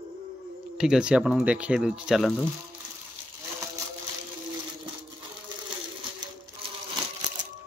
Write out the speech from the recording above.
ଠିକ୍ ଅଛି, ଆପଣଙ୍କୁ ଦେଖାଇ ଦେଉଛି, ଚାଲନ୍ତୁ।